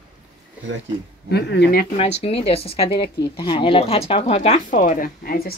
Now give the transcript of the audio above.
Essa aqui. A minha comadre que me deu essas cadeiras aqui. Tá? Ela tava de carro jogar fora. Aí disse assim,